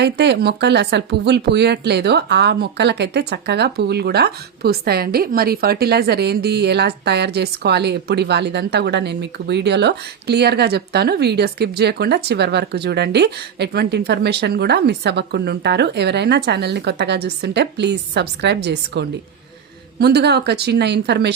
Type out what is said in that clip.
అయితే మొక్కలు అసలు పువ్వులు పూయట్లేదో ఆ మొక్కలకైతే చక్కగా పువ్వులు కూడా పూస్తాయండి. మరి ఫర్టిలైజర్ ఏంది, ఎలా తయారు చేసుకోవాలి, ఎప్పుడు ఇవ్వాలి, ఇదంతా కూడా నేను మీకు వీడియోలో క్లియర్గా చెప్తాను. వీడియో స్కిప్ చేయకుండా చివరి వరకు చూడండి. ఎటువంటి ఇన్ఫర్మేషన్ కూడా మిస్ అవ్వకుండా ఉంటారు. ఎవరైనా ఛానల్ని కొత్తగా చూస్తుంటే ప్లీజ్ సబ్స్క్రైబ్ చేసుకోండి. ముందుగా ఒక చిన్న ఇన్ఫర్మేషన్.